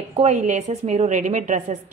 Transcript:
ఎక్కువ ఈ లేసెస్ మీరు రెడీమేడ్ డ్రెస్సెస్.